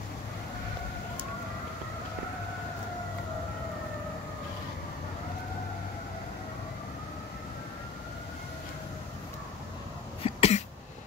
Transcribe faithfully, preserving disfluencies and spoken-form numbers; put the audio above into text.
(no speech)